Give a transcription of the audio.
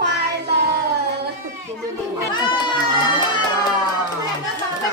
快乐。